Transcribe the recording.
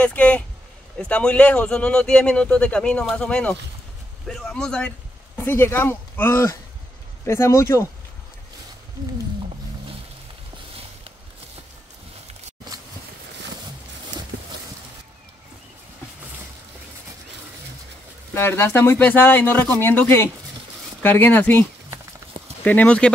Es que está muy lejos, son unos 10 minutos de camino más o menos. Pero vamos a ver si llegamos. Pesa mucho. La verdad está muy pesada y no recomiendo que carguen así. Tenemos que